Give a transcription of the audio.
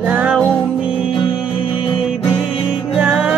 Na umibig na.